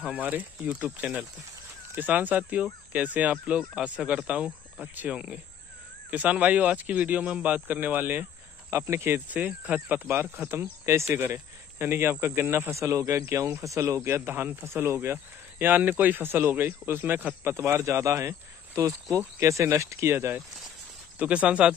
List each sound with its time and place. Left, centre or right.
0.0 s speech: right
8.6 s speech: right
9.3 s speech: right
10.6 s speech: right
11.1 s speech: right
12.7 s speech: right
15.6 s speech: right
21.2 s speech: centre